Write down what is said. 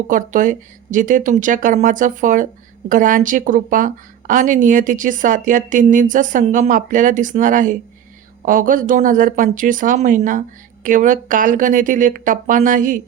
करतोय, जिथे तुमच्या कर्माचं फळ, ग्रहांची कृपा आणि नियतीची साथ या तिन्हींचा संगम आपल्याला दिसणार आहे. ऑगस्ट 2025 हा महिना केवळ कालगणनेतील एक टप्पा नाही.